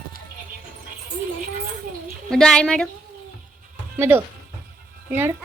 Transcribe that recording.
ಮುದ್ದು, ಆಯ್ ಮಾಡು. ಮುದ್ದು, ಇಲ್ಲಿ ನೋಡು.